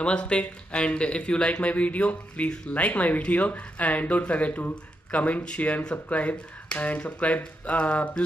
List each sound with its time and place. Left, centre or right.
0.0 s speech: left